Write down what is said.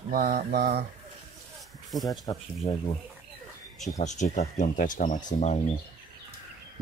Na Czwóreczka przy brzegu, przy haszczykach piąteczka maksymalnie.